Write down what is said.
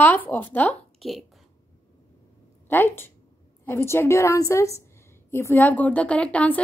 Half of the cake. Right? Have you checked your answers? If you have got the correct answer,